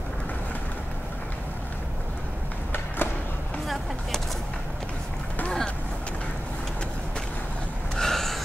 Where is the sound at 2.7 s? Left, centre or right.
Left.